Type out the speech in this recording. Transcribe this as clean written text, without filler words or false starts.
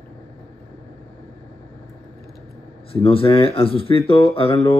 Si no se han suscrito, háganlo.